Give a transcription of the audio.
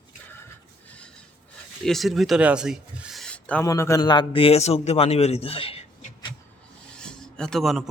এসির ভিতরে আছি, তা মনে করেন লাগ দিয়ে চোখ দিয়ে পানি বেরিয়ে যায়, এত গরম।